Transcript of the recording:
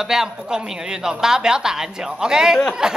非常不公平的运动，大家不要打篮球，OK？